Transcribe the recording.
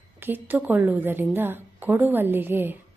ಕಿತ್ತುಕೊಳ್ಳುವುದರಿಂದ ಕೊಡುವಲ್ಲಿಗೆ.